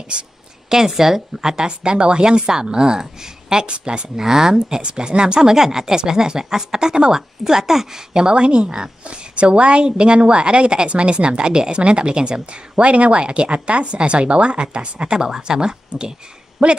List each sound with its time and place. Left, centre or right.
0.7 s speech: centre
3.6 s speech: right
4.2 s speech: centre
4.6 s speech: right
5.6 s speech: centre
8.2 s speech: right
12.7 s speech: right
16.6 s speech: right